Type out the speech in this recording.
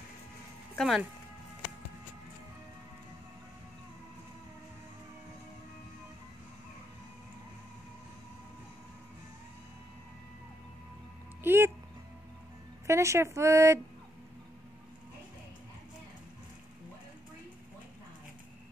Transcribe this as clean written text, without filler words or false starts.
Come on. Eat. Finish your food.